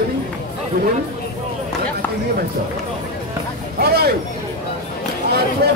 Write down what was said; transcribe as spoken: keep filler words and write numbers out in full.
You hear me? I can hear myself. All right. Uh,